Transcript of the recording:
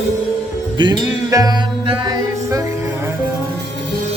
ดินแดนใดสักแห่ง